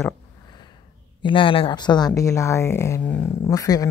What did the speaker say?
Ilaahay laga cabsadaan dhihi lahay, ma fiicno.